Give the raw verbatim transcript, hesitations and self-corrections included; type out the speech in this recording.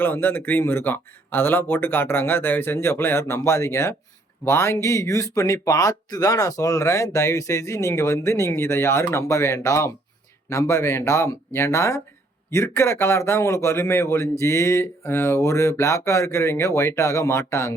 வந்து அந்த க்ரீம் இருக்கும். அதெல்லாம் போட்டு காட்டுறாங்க. தயவு செஞ்சு அப்போல்லாம் யாரும் நம்பாதீங்க. வாங்கி யூஸ் பண்ணி பார்த்து தான் நான் சொல்கிறேன். தயவு செஞ்சு நீங்கள் வந்து நீங்கள் இதை யாரும் நம்ப வேண்டாம், நம்ப வேண்டாம். ஏன்னா இருக்கிற கலர் தான் உங்களுக்கு வருமே ஒழிஞ்சு, ஒரு பிளாக்காக இருக்கிறவங்க ஒயிட்டாக மாட்டாங்க.